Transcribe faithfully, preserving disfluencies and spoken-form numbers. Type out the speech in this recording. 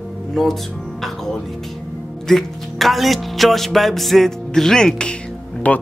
Not alcoholic. The Catholic Church Bible said drink, but.